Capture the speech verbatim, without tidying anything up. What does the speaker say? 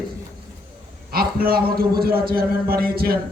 আপনারা আমাকে উপজেলা চেয়ারম্যান বানিয়েছেন।